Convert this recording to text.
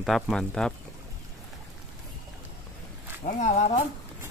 Mantap, mantap. Ron ngalah, Ron.